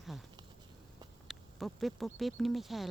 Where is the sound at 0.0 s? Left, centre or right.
Centre.